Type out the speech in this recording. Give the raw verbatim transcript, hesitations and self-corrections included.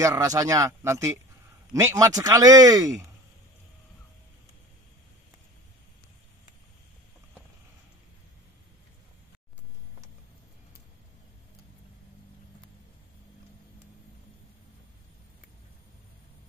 Biar rasanya nanti nikmat sekali.